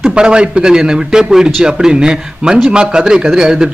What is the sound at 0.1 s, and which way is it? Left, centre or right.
A man's voice, right.